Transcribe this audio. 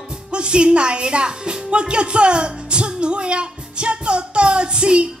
我新来的啦，我叫做春花啊，请多多指。